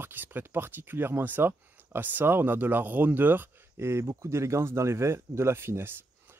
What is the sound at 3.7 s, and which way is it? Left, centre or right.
Speech, right.